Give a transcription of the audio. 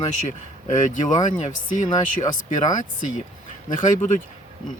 Наші ділання, всі наші аспірації нехай будуть.